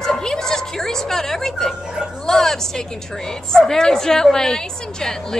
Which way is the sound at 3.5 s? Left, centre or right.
Centre.